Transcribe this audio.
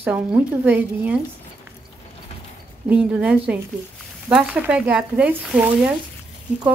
Estão muito verdinhas. Lindo, né, gente? Basta pegar 3 folhas e